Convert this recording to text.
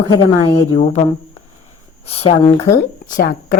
മനോഹരമായ രൂപം! ശംഖ്, ചക്ര.